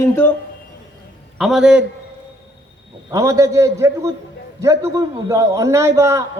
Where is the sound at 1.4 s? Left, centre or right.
Centre.